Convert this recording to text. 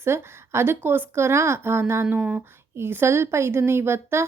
ಅದಕ್ಕೋಸ್ಕರ ನಾನು ಈ ಸ್ವಲ್ಪ ಇದನ್ನು ಇವತ್ತು.